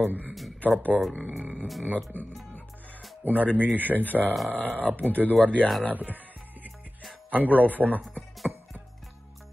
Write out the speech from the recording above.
Troppo una reminiscenza appunto edoardiana, anglofona.